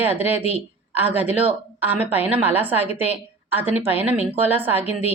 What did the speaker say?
అదిరేది. ఆ గదిలో ఆమె పయనం అలా సాగితే అతని పయనం ఇంకోలా సాగింది.